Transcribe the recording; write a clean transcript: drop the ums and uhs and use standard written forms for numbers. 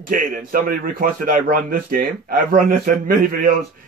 Gaiden. Somebody requested I run this game. I've run this in many videos.